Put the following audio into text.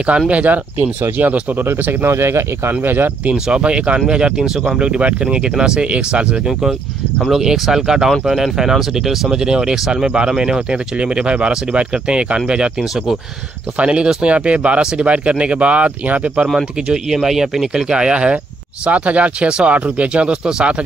91,300। जी हाँ दोस्तों, टोटल पैसा कितना हो जाएगा 91,300। अब भाई 91,300 को हम लोग डिवाइड करेंगे कितना से, एक साल से, क्योंकि हम लोग एक साल का down payment and finance detail समझ रहे हैं और एक साल में 12 महीने होते हैं। तो चलिए मेरे भाई 12 से डिवाइड करते हैं 91,300 को। तो फाइनली दोस्तों यहाँ पे 12 से डिवाइड करने के बाद यहाँ पे पर मंथ की जो EMI यहाँ पे निकल के आया है 7,608 रुपये। जी हाँ दोस्तों, 7।